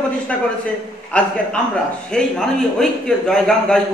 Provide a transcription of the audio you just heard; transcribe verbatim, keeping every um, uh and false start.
প্রতিষ্ঠা করেছে। আজকের আমরা সেই মানবীয় ঐক্যের জয়গান গাইব।